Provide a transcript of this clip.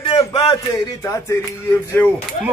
Den ba teri ta teri ye fiyewu.